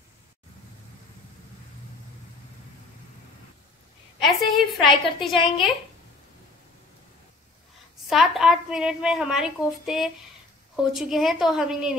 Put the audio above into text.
ऐसे ही फ्राई करते जाएंगे। 7-8 मिनट में हमारे कोफ्ते हो चुके हैं, तो हम इन्हें